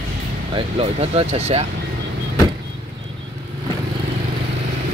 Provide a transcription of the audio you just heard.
Đấy, nội thất rất sạch sẽ.